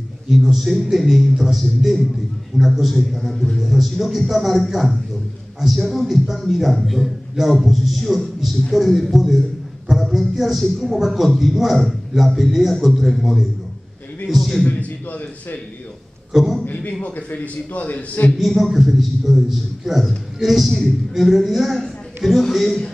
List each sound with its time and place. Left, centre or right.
0.4 s a woman's voice: centre
8.0 s a woman's voice: centre
14.8 s a man's voice: left
16.3 s a woman's voice: centre
16.6 s a man's voice: left
18.4 s a woman's voice: centre